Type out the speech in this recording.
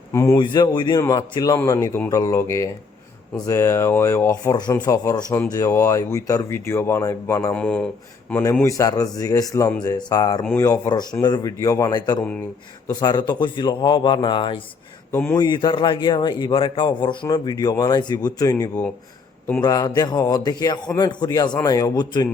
মুই যে ওই দিন মাতছিলাম না নি তোমরার লগে যে ওই অপারেশন সপারেশন যে হয় ওইটার ভিডিও বানামু, মানে মুই স্যার জিজ্ঞাসলাম যে স্যার মুই অপারেশনের ভিডিও বানাইতারুমনি, তো স্যারে তো কইছিল হ বানাইস। তো মুই ইতার লাগিয়া এবার একটা অপারেশনের ভিডিও বানাইছি, বুঝছই নিব? তোমরা দেখো, দেখিয়া কমেন্ট করিয়া জানাইও, বুঝছই?